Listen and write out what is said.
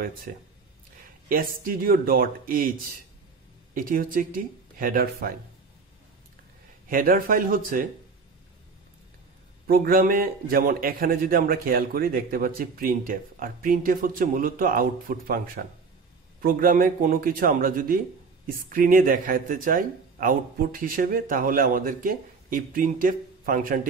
রয়েছে। stdio.h এটি হচ্ছে একটি header file. Header file হচ্ছে প্রোগ্রামে, যেমন এখানে যদি আমরা খেয়াল করি দেখতে পাচ্ছি প্রিন্টএফ, আর প্রিন্টএফ হচ্ছে মূলত আউটপুট ফাংশন। প্রোগ্রামে কোনো কিছু আমরা যদি স্ক্রিনে দেখাতে চাই আউটপুট হিসেবে, তাহলে আমাদেরকে এই প্রিন্টএফ ফাংশনটি